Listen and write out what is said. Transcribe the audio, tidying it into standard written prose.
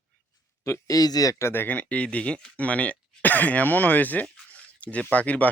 তো এই যে একটা দেখেন, এই দিকে মানে এমন হয়েছে যে পাখির।